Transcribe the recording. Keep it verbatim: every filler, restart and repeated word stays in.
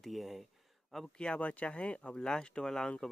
दिए हैं। अब क्या बचा है, अब लास्ट वाला अंक।